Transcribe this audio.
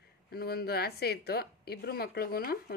ನನಗೊಂದು ಆಸೆ ಇತ್ತು, ಇಬ್ಬರು ಮಕ್ಳಿಗೂ.